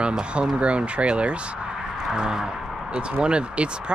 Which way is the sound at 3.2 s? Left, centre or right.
Right.